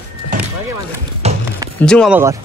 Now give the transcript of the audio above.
जाउँ अब घर।